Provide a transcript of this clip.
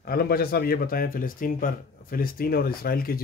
आलम बादशाह साहब, ये बताएं, फ़िलिस्तीन और इसराइल के।